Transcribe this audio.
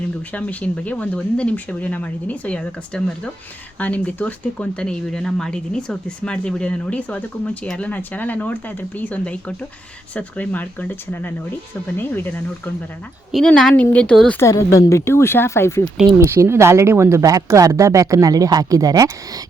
ನಿಮಗೆ ಉಷಾ ಮಿಷಿನ್ ಬಗ್ಗೆ ಒಂದು ಒಂದು ನಿಮಿಷ ವಿಡಿಯೋನ ಮಾಡಿದ್ದೀನಿ. ಸೊ ಯಾವುದೋ ಕಸ್ಟಮರ್ದು ನಿಮಗೆ ತೋರಿಸ್ಬೇಕು ಅಂತಲೇ ಈ ವಿಡಿಯೋನ ಮಾಡಿದ್ದೀನಿ. ಸೊ ಮಿಸ್ ಮಾಡದೆ ವಿಡಿಯೋನ ನೋಡಿ. ಸೊ ಅದಕ್ಕೂ ಮುಂಚೆ ಯಾರೆಲ್ಲ ನನ್ನ ಚಾನಲ್ನ ನೋಡ್ತಾ ಇದ್ದರೆ ಪ್ಲೀಸ್ ಒಂದು ಲೈಕ್ ಕೊಟ್ಟು ಸಬ್ಸ್ಕ್ರೈಬ್ ಮಾಡ್ಕೊಂಡು ಚಾನಲ್ನ ನೋಡಿ. ಸೊ ಬನ್ನಿ, ವಿಡಿಯೋನ ನೋಡ್ಕೊಂಡು ಬರೋಣ. ಇನ್ನು ನಾನು ನಿಮಗೆ ತೋರಿಸ್ತಾ ಇರೋದು ಬಂದುಬಿಟ್ಟು ಉಷಾ 550 ಮಿಷಿನ್. ಇದು ಆಲ್ರೆಡಿ ಒಂದು ಬ್ಯಾಕ್, ಅರ್ಧ ಬ್ಯಾಕನ್ನು ಆಲ್ರೆಡಿ ಹಾಕಿದ್ದಾರೆ.